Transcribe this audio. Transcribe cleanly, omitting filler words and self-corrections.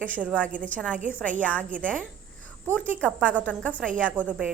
ಶುರುವಾಗಿದೆ, ಚೆನ್ನಾಗಿ ಫ್ರೈ ಆಗಿದೆ. ಪೂರ್ತಿ ಕಪ್ಪಾಗೋ ತನಕ ಫ್ರೈ ಆಗೋದು ಬೇಡ.